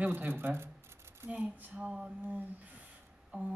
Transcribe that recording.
부터 해볼까요? 네, 저는.